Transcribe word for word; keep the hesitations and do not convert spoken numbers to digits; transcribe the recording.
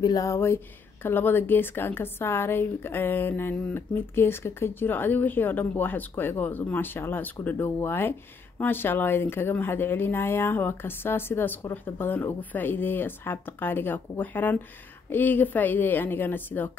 Bilaabay ka labada geeska aan ka saaray, mid geeska ka jiro, adi wixii oo dhanba wax isku ego, maasha Allah, isku dhadhow waaye. Maasha Allah, idinkaga mahad celinayaa. Waa kasaa sidaas quruxda badan ugu faa-iideeyay asxaabta qaaliga kugu xiran, iiga faa-iideeyay anigana sidoo.